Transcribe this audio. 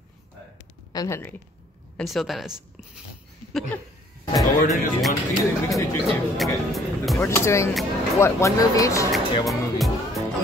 And Henry. And still Dennis. Oh, we're doing just one. We can do two games. Okay. We're just doing, what, one move each? Yeah, one move each.